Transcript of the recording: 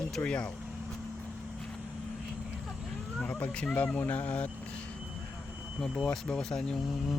Triao. Makapagsimba muna at mabawas-bawasan yung